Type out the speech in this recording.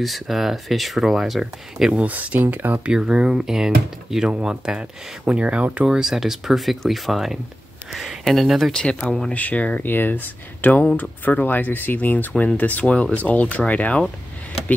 Use fish fertilizer. It will stink up your room and you don't want that. When you're outdoors, that is perfectly fine. And another tip I want to share is don't fertilize your seedlings when the soil is all dried out,